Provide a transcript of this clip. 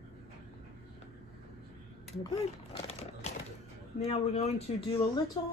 Okay. Now we're going to do a little